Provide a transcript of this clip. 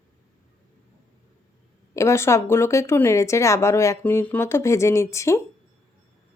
এবার সবগুলোকে একটু নেড়েচেড়ে আবারও 1 মিনিট মতো ভেজে নিচ্ছি।